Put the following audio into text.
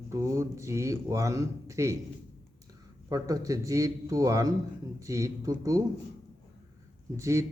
2 G 1 3। পরটা হচ্ছে G 21 G 22 G।